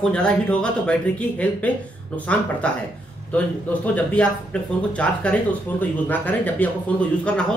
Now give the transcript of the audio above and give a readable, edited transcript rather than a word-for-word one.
Phone ज़्यादा heat होगा तो बैटरी की हेल्थ पे नुकसान पड़ता है। तो दोस्तों जब भी आप अपने फ़ोन को चार्ज करें तो उस फ़ोन को यूज़ ना करें। जब भी आपको फ़ोन को यूज़ करना हो।